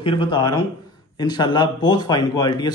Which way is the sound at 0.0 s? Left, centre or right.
Centre.